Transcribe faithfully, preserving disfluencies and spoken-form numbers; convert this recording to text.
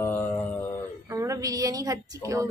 আমরা বিরিয়ানি খাচ্ছি, কেউ।